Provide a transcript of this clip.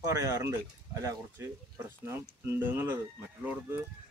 പറയാറുണ്ട്, അല്ല കുറച്ച് പ്രശ്നം ഉണ്ട് എന്നുള്ളത്. മറ്റുള്ളവർക്ക്.